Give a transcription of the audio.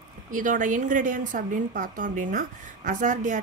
இதோட இன்க்ரீடியன்ட்ஸ் அப்படின்னு பார்த்தோம் அப்படின்னா அசார்டியா.